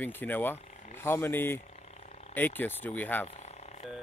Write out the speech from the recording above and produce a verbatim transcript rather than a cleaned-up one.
In Kinewa, how many acres do we have?